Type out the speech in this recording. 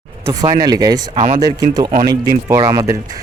তো finally guys, আমাদের কিন্তু অনেক দিন পর আমাদের